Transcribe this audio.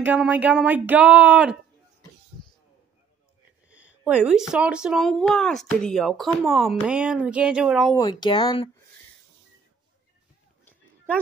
God, oh my god, oh my god! Wait, we saw this in our last video. Come on, man. We can't do it all again.